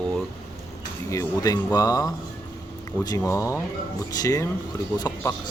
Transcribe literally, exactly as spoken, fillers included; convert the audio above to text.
이게 오뎅과 오징어 무침 그리고 석박.